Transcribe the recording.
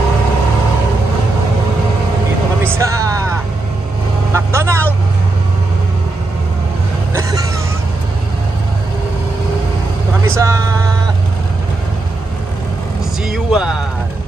Dito kami sa McDonald's. Dito kami sa Siyuan.